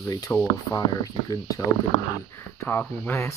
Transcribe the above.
A Toa of Fire, if you couldn't tell, given the Tahu mask.